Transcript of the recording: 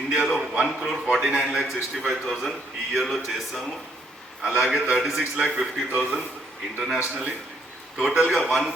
ఇండియాలో 1,49,65,000 ఈ ఇయర్లో చేస్తాము. అలాగే 36,50,000 ఇంటర్నేషనల్లీ. టోటల్గా 1.